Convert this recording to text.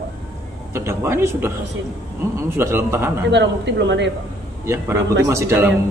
Terdakwa ini sudah dalam tahanan. Ini barang bukti belum ada ya, Pak? Ya, barang bukti masih dalam.